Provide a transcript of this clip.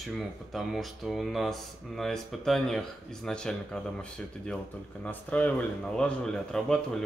Почему? Потому что у нас на испытаниях изначально, когда мы все это дело только настраивали, налаживали, отрабатывали,